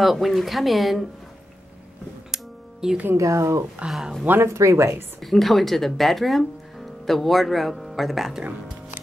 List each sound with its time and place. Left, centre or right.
0.0 s speech: centre
2.3 s music: centre
3.2 s speech: right
5.2 s speech: centre